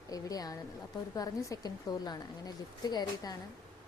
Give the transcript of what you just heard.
എവിടെയാണെന്നുള്ളത്. അപ്പോൾ അവർ പറഞ്ഞു സെക്കൻഡ് ഫ്ലോറിലാണ്. അങ്ങനെ ലിഫ്റ്റ് കയറിയിട്ടാണ്.